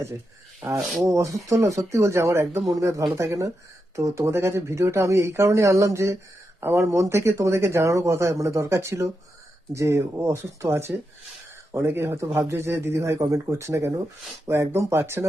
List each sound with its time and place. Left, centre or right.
0.6 s speech: right
2.6 s speech: right
3.2 s speech: right
4.3 s speech: right